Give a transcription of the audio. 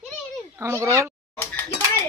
அவனுக்கு ரோல்.